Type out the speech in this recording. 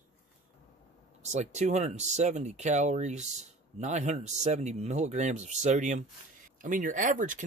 It's like 270 calories, 970 milligrams of sodium. I mean, your average